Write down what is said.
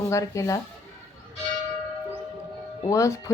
शृंगार केला व.